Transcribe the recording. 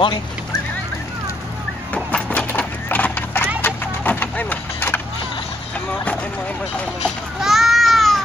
Ajmo. Ajmo, ajmo, ajmo, ajmo.